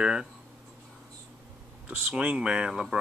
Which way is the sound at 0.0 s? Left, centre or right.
Centre.